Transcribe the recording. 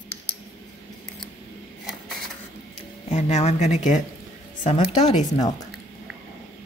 And now I'm going to get some of Dottie's milk.